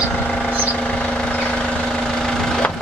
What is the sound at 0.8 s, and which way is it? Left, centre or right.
Vehicle, left.